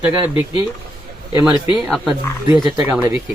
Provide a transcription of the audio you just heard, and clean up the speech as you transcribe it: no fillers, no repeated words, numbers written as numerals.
টাকা বিক্রি, এমআরপি আপনার 2000 টাকা আমরা বিক্রি।